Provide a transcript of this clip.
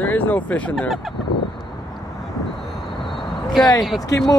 There is no fish in there. Okay, let's keep moving.